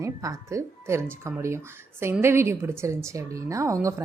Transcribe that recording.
பார்த்து தெரிஞ்சுக்க முடியும். ஸோ இந்த வீடியோ பிடிச்சிருந்துச்சி அப்படின்னா உங்கள்